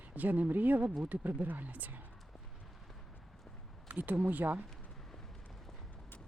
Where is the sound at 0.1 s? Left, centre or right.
Right.